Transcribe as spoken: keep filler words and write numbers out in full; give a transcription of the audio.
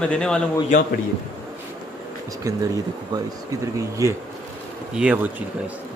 मैं देने वाला हूँ वो यहाँ पड़ी है इसके अंदर। ये देखो गाइस किधर गई, ये ये है वो चीज़ गाइस।